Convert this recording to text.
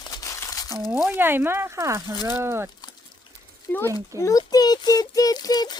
โอ้ใหญ่มากค่ะเลิศ เก่งเก่ง หนูตีตีตีตี.